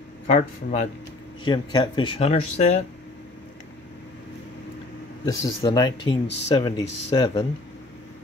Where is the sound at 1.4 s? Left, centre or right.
Centre.